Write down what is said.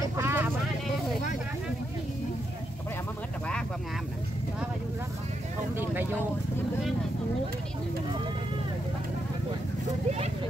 บ่ได้เอามาเมิดดอกว่าความงามนะ ทงดินไปอยู่